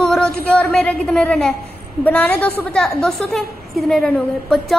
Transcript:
Over हो चुके हैं और मेरे कितने रन है बनाने 250, 200 थे, कितने रन हो गए? 50।